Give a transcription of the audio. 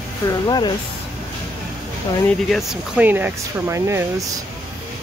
For lettuce. I need to get some Kleenex for my nose.